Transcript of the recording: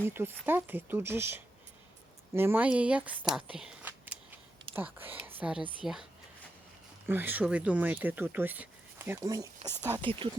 Мені тут стати, тут же ж немає як стати. Так, зараз я. Ой, що ви думаєте, тут ось як мені стати тут?